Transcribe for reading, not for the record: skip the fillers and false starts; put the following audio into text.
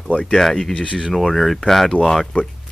Like that. You can just use an ordinary padlock, but